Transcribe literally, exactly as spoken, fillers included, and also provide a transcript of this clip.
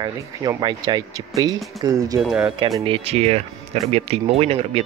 នេះខ្ញុំបែងចែកជាពីរគឺយើងគណនាជារបៀបទីមួយនិងរបៀប។